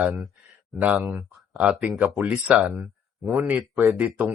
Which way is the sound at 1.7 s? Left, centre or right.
Centre.